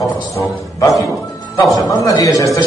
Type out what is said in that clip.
Po prostu bawiło. Dobrze, mam nadzieję, że jesteście.